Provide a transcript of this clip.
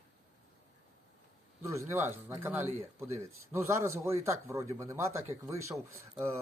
Друзі, не важно, на каналі є, подивіться. Ну, зараз його і так вроді би нема, так як вийшов.